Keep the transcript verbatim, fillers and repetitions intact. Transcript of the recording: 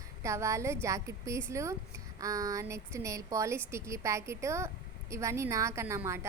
టవాలు, jacket పీస్లు, next nail polish, tikli packet, ఇవన్నీ నాకన్నమాట.